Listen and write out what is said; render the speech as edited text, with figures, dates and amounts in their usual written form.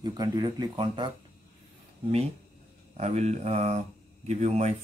You can directly contact me. I will give you my